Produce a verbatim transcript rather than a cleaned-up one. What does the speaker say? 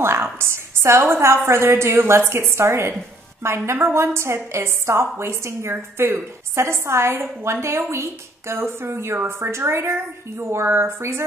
Out. So without further ado, let's get started. My number one tip is stop wasting your food. Set aside one day a week, go through your refrigerator, your freezer,